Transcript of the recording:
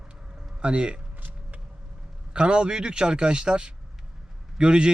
Hani kanal büyüdükçe arkadaşlar göreceğiniz.